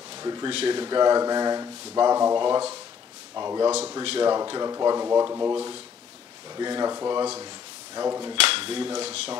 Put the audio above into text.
We appreciate them guys, man, from the bottom of our hearts. We also appreciate our kennel partner, Walter Moses, being there for us and helping us and leading us and showing.